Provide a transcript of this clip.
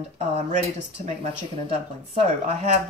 I'm ready just to make my chicken and dumplings. So I have